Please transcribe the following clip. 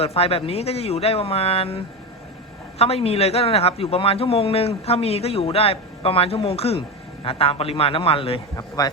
ปิดไฟแบบนี้ก็จะอยู่ได้ประมาณ ถ้าไม่มีเลยก็นะครับ อยู่ประมาณชั่วโมงหนึ่งถ้ามีก็อยู่ได้ประมาณชั่วโมงครึ่งนะตามปริมาณน้ำมันเลยครับไฟ